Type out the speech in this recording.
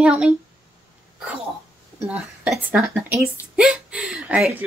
Help me? Cool. No, that's not nice. All right.